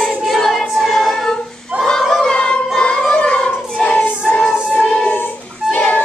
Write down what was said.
Your tongue. Bubblegum, bubblegum, tastes so sweet. Get